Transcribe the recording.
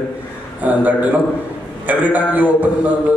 And that, every time you open the